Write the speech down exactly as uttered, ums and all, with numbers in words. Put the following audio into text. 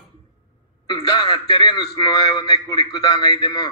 Da, na terenu smo, evo nekoliko dana idemo.